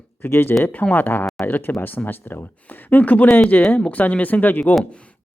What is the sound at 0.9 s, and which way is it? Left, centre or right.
Speech, left.